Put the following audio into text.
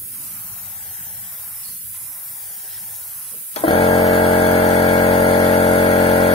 (no speech)